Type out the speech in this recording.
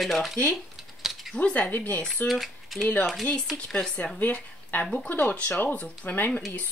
Laurier. Vous avez bien sûr les lauriers ici qui peuvent servir à beaucoup d'autres choses. Vous pouvez même les